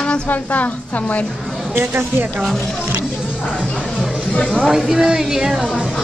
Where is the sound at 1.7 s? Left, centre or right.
Right.